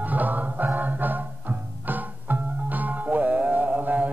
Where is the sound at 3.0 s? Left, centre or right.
Right.